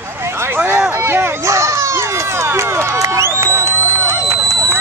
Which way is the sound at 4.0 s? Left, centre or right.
Right.